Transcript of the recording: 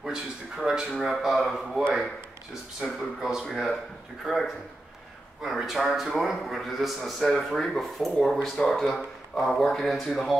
Which is the correction rep out of the way, just simply because we had to correct him. We're going to return to him. We're going to do this in a set of three before we start to work it into the whole.